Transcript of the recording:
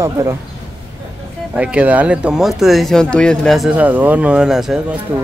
Pero hay que darle, tomó esta decisión tuya si le haces adorno, no le haces, vas tú.